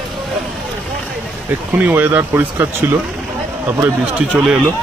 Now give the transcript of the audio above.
এক্ষুনি ওয়েদার পরিষ্কার ছিল, তারপরে বৃষ্টি চলে এলো।